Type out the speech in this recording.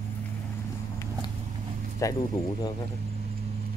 Trái đu đủ cho các.